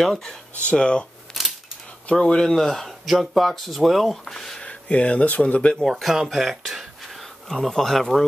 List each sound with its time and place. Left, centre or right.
0.0 s speech: centre
0.6 s speech: left
2.0 s speech: centre
4.6 s speech: left
5.9 s speech: centre